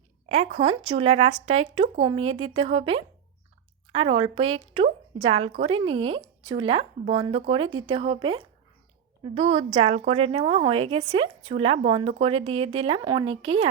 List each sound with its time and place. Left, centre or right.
0.3 s speech: right